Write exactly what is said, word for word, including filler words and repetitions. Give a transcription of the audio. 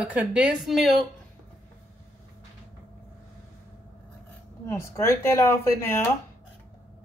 Condensed milk. I'm gonna scrape that off in there.